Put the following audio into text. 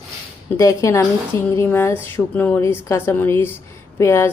দেখেন আমি চিংড়ি মাছ, শুকনো মরিচ, কাঁচামরিচ, পেঁয়াজ।